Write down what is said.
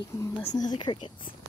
You can listen to the crickets.